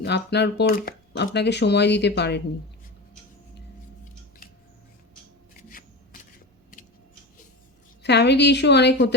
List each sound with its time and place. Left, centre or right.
0.0 s speech: left
5.5 s shuffling cards: left
8.0 s speech: left